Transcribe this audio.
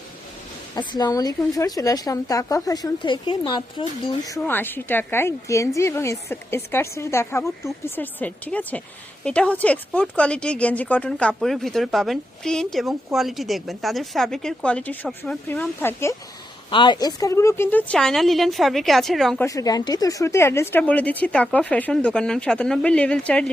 আসসালামু আলাইকুম স্যার, চলে আসলাম তাকা ফ্যাশন থেকে। মাত্র 280 টাকায় গেঞ্জি এবং স্কার্ট সেট দেখাবো, টু পিসের সেট, ঠিক আছে? এটা হচ্ছে এক্সপোর্ট কোয়ালিটি গেঞ্জি, কটন কাপড়ের ভিতরে পাবেন। প্রিন্ট এবং কোয়ালিটি দেখবেন, তাদের ফ্যাব্রিকের কোয়ালিটি সবসময় প্রিমিয়াম থাকে। আর স্কার্টগুলো কিন্তু চায়না লিলেন ফ্যাব্রিকে আছে, রং কষের গ্যারান্টি। তো শুরুতে অ্যাড্রেসটা বলে দিচ্ছি, তাকা ফ্যাশন, দোকান নং 97, লেভেল 4।